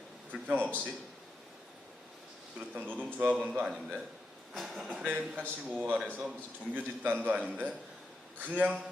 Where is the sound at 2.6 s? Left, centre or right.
Right.